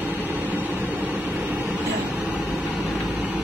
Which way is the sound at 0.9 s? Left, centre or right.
Right.